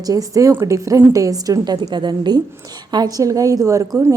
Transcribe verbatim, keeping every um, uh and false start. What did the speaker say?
చేస్తే ఒక different taste ఉంటుంది కదండి. యాక్చువల్గా ఇది వరకు.